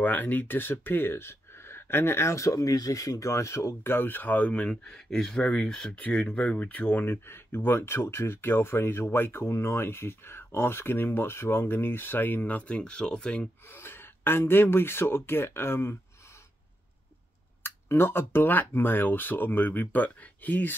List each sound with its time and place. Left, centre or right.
0.0 s speech: left
3.8 s speech: left
4.8 s speech: centre
6.1 s speech: left
7.1 s speech: left; by 13.4 s centre
13.7 s speech: left
17.6 s speech: left